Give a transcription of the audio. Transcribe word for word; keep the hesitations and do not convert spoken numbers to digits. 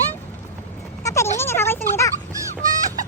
카페 링링에 가고 있습니다.